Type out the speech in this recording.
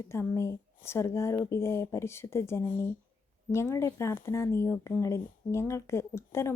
അമ്മേ, സ്വർഗാരോപിതയായ പരിശുദ്ധ ജനനി, ഞങ്ങളുടെ പ്രാർത്ഥനാ നിയോഗങ്ങളിൽ ഞങ്ങൾക്ക് ഉത്തരം.